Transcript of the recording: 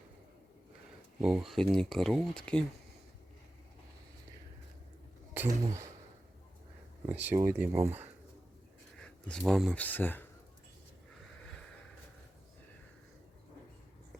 Бо вихідні короткі. Тому на сьогодні вам з вами все.